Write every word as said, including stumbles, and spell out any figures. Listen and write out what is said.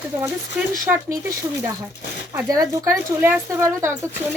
তোমাদের স্ক্রিনশট নিতে সুবিধা হয়। আর যারা দোকানে চলে আসতে পারবে, তারা তো চলে।